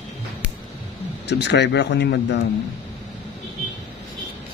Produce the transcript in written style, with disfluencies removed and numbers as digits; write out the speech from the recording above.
Subscriber ako ni Madam.